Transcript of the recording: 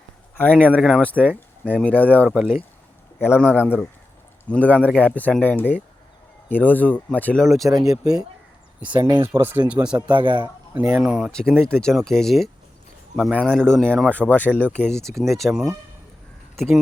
Hi అండి, అందరికీ నమస్తే. నేను మీ రవిదేవరపల్లి. ఎలా ఉన్నారు అందరూ? ముందుగా అందరికీ హ్యాపీ సండే అండి. ఈరోజు మా చెల్లెళ్ళు వచ్చారని చెప్పి ఈ సండే పురస్కరించుకొని సత్తాగా నేను చికెన్ తెచ్చాను కేజీ. మా మేనల్లుడు, నేను, మా సుభాష్ వెళ్ళు కేజీ చికెన్ తెచ్చాము. చికెన్.